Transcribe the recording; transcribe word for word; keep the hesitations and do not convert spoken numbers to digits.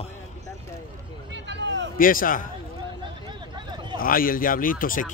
Pieza. Ay, el diablito se